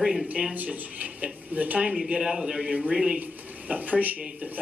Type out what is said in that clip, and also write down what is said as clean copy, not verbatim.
Very intense. It's at the time you get out of there, you really appreciate the